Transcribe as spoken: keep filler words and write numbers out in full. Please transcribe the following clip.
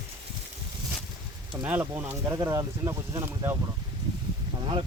இப்போ மேலே போகணும். அங்கே இருக்கிற அந்த சின்ன குச்சி தான் நமக்கு தேவைப்படும். அதனால்.